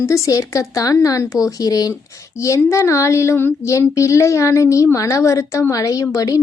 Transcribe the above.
சேர்க்கத்தான் நான் போகிறேன். எந்த நாளிலும் என் பிள்ளையான நீ மன வருத்தம் அடையும்படி.